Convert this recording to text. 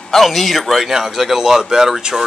I don't need it right now because I got a lot of battery charge.